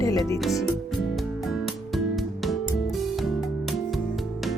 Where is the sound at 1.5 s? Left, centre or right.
Centre.